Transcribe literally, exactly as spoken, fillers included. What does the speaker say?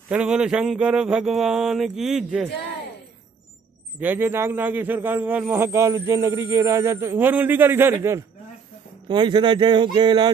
चलो बोले शंकर भगवान की जय। जय जय नाग नागेश्वर काल भगवान महाकाल उज्जैन नगरी के राजा। तो उधर उल्टी कर, इधर इधर तुम्हारी सदा जय हो कैलाश।